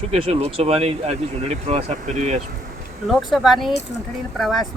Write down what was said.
શું કહેશો, લોકસભાની આજે ચૂંટણી પ્રવાસ આપ કરી રહ્યા છો? લોકસભાની ચૂંટણી પ્રવાસ.